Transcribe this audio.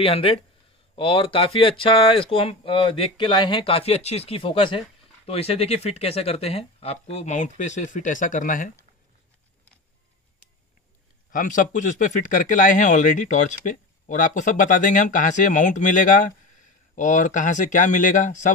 300 और काफ़ी अच्छा इसको हम देख के लाए हैं, काफ़ी अच्छी इसकी फोकस है। तो इसे देखिए फिट कैसे करते हैं, आपको माउंट पे इसे फिट ऐसा करना है। हम सब कुछ उस पर फिट करके लाए हैं ऑलरेडी टॉर्च पे, और आपको सब बता देंगे हम कहाँ से माउंट मिलेगा और कहाँ से क्या मिलेगा, सब।